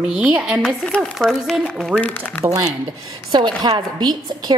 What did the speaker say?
Me, and this is a frozen root blend. So it has beets, carrots,